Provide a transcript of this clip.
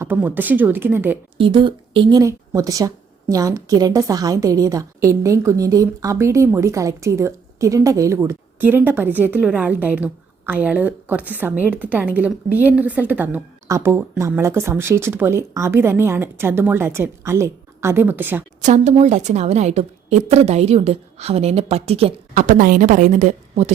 അപ്പൊ മുത്തശ്ശൻ ചോദിക്കുന്നുണ്ട്, ഇത് എങ്ങനെ? മുത്തശ്ശ, ഞാൻ കിരണിന്റെ സഹായം തേടിയതാ. എന്റെയും കുഞ്ഞിന്റെയും അബിയുടെയും മുടി കളക്ട് ചെയ്ത് കിരണിന്റെ കയ്യിൽ കൊടുത്തു. കിരണിന്റെ പരിചയത്തിൽ ഒരാളുണ്ടായിരുന്നു. അയാള് കുറച്ച് സമയം എടുത്തിട്ടാണെങ്കിലും DNA result തന്നു. അപ്പോ നമ്മളൊക്കെ സംശയിച്ചതുപോലെ അബി തന്നെയാണ് ചന്തുമോളുടെ അച്ഛൻ അല്ലേ? അതെ മുത്തശ്ശ, ചന്തുമോളുടെ അച്ഛൻ അവനായിട്ടും എത്ര ധൈര്യമുണ്ട് അവൻ എന്നെ പറ്റിക്കാൻ. അപ്പൊ നയന പറയുന്നുണ്ട്, മുത്തശ്ശ.